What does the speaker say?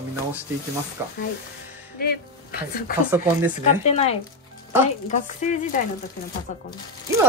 見直していきますか。はい。で、パソコンですね。使ってない。学生時代の時のパソコン。今。